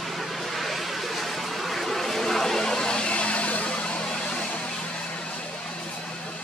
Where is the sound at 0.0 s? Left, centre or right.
Centre; by 5.3 s left.